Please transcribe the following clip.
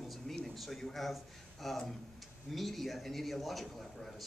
And meaning. So you have media and ideological apparatus.